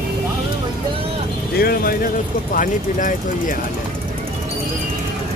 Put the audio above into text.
1.5 महीने से उसको पानी पिलाए तो ये हाल है।